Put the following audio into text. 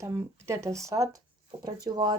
Там підете в сад попрацювати.